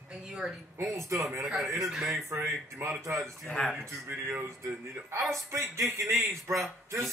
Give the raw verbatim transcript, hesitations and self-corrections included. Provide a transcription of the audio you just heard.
And you already. I'm almost done, man. I gotta enter the mainframe, demonetize a few more YouTube videos. Then, you know, I don't speak geekinese, bruh. Just.